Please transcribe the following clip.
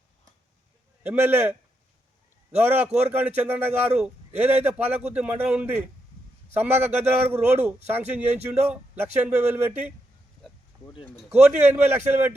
MLA గౌరవ కోరుకంటి చంద్రన్న గారు ఏదైతే పాలకుర్తి మండలం నుండి సమ్మక్క గద్దెల వరకు రోడ్డు శాంక్షన్ చేయించిండో 1,80,000 పెట్టి 1,80,00,000 పెట్టి.